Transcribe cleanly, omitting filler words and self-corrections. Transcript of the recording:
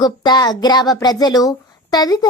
గుప్తా, గ్రామ ప్రజలు తదితరులు.